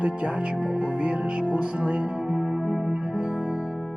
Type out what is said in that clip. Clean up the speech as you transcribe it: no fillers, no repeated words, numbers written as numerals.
Дитячому увіриш у сни.